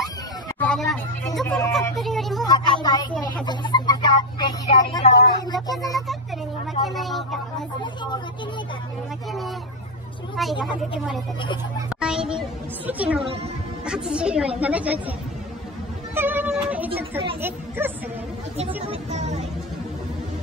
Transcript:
あれはどこのカップルよりも愛が強いはずです。どこぞのカップルに負けないから、まず負けないから、負けない愛が育まれてる。入り奇跡の84円、78円。え、ちょっと、どうする？いちご食べたい。